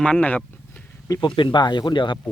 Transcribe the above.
มันนะครับ มีผมเป็นบ้าอยู่คนเดียวครับปลูก